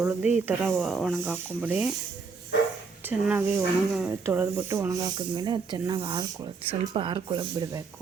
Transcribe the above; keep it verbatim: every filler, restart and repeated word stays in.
ತೊಳೆದು ಈ ಥರ ಒಣಗಾಕೊಂಬಿಡಿ. ಚೆನ್ನಾಗಿ ಒಣಗ ತೊಳೆದ್ಬಿಟ್ಟು ಒಣಗಾಕಿದ್ಮೇಲೆ ಅದು ಚೆನ್ನಾಗಿ ಆರ್ಕೊಳ್ಳುತ್ತೆ, ಸ್ವಲ್ಪ ಆರ್ಕೊಳ್ಳೋಕೆ ಬಿಡಬೇಕು.